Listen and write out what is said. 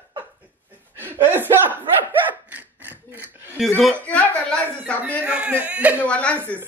It's a You go. You have a license. I mean, me license.